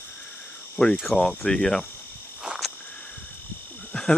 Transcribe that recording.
What do you call it? The